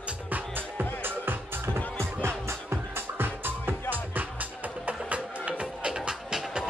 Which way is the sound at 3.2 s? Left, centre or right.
Right.